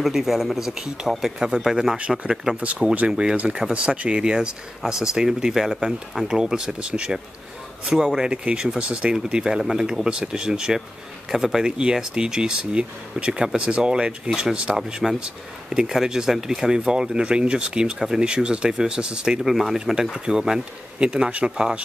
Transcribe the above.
Development is a key topic covered by the National Curriculum for Schools in Wales and covers such areas as sustainable development and global citizenship. Through our Education for Sustainable Development and Global Citizenship, covered by the ESDGC, which encompasses all educational establishments, it encourages them to become involved in a range of schemes covering issues as diverse as sustainable management and procurement, international